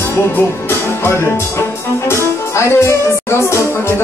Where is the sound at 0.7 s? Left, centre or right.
Left.